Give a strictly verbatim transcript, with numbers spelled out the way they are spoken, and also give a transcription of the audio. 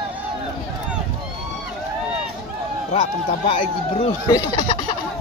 Rak pentabak iki bro.